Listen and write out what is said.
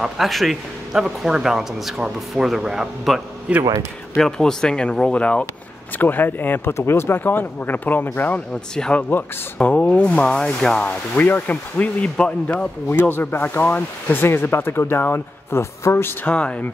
Actually, I have a corner balance on this car before the wrap, but either way, we got to pull this thing and roll it out. Let's go ahead and put the wheels back on. We're going to put it on the ground and let's see how it looks. Oh my God. We are completely buttoned up. Wheels are back on. This thing is about to go down for the first time.